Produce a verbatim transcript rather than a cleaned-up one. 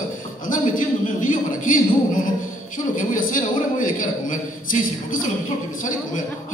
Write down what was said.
Andar metiéndome en lío, ¿para qué? No, no, no. Yo lo que voy a hacer ahora me voy a dedicar a comer. Sí, sí, porque eso es lo mejor que me sale, comer.